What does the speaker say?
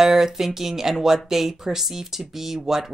Thinking and what they perceive to be what